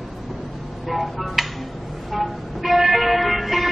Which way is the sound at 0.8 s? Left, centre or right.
Centre.